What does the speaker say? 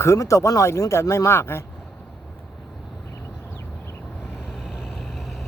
คืนมันตกมาหน่อยนึงแต่ไม่มากไง